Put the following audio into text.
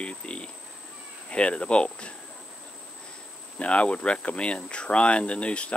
the head of the bolt. Now I would recommend trying the new style.